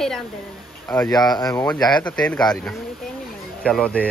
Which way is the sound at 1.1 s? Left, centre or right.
Centre.